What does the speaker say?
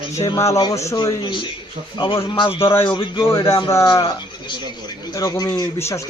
সে মাল অবশ্যই মাছ ধরায় অভিজ্ঞ, এটা আমরা এরকমই বিশ্বাস।